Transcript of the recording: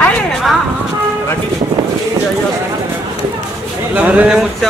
अरे।